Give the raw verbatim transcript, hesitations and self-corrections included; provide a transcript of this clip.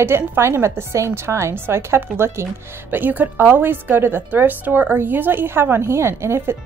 I didn't find them at the same time, so I kept looking, but you could always go to the thrift store or use what you have on hand, and if it